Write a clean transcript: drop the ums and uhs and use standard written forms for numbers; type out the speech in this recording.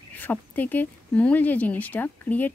সবথেকে মূল যে জিনিসটা, ক্রিয়েট।